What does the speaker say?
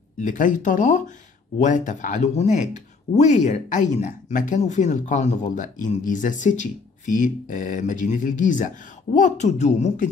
لكي تراه وتفعله هناك. Where أين، مكانه فين ال carnival ده؟ In Giza City، في مدينة الجيزة. What to do ممكن.